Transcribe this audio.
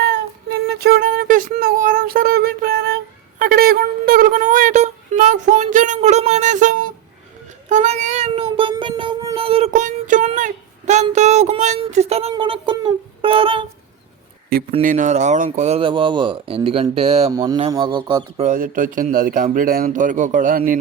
నిన్ను చూడాలనిపిస్తుంది, ఒక వారం సెలవు పెట్టారా. అక్కడ ఏ గుండె తగులుకుని పోయేటు నాకు ఫోన్ చేయడం కూడా మానేసావు. అలాగే నువ్వు పంపిన డబ్బులు నా దగ్గర కొంచెం ఉన్నాయి, దాంతో ఒక మంచి స్థలం కొనుక్కుందాం రారా. ఇప్పుడు నేను రావడం కుదరదు బాబు, ఎందుకంటే మొన్నే మాకు ఒక కొత్త ప్రాజెక్ట్ వచ్చింది. అది కంప్లీట్ అయినంత వరకు కూడా నేను.